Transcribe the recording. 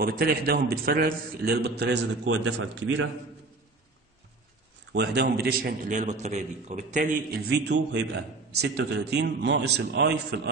وبالتالي إحداهم بتفرغ اللي هي البطارية ذات القوة الدافعة الكبيرة، وإحداهم بتشحن اللي هي البطارية دي. وبالتالي ال V2 هيبقى 36 ناقص ال I في ال.